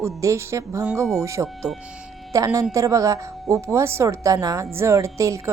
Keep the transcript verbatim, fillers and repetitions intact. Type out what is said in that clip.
उद्देश भंग होऊ शकतो. त्यानंतर बघा, उपवास सोडताना जड, तेलकट.